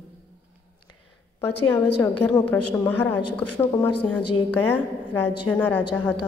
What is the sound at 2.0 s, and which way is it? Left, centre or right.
A woman's voice, centre.